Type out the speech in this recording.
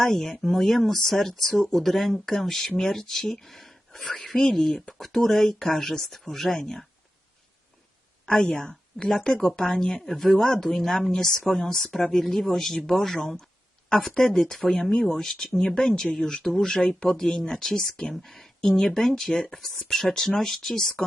Daje mojemu sercu udrękę śmierci w chwili, w której karze stworzenia. A ja, dlatego, Panie, wyładuj na mnie swoją sprawiedliwość Bożą, a wtedy Twoja miłość nie będzie już dłużej pod jej naciskiem i nie będzie w sprzeczności z